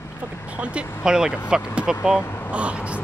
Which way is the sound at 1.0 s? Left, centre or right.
Centre.